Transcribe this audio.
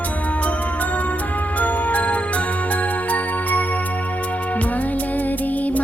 மலரே.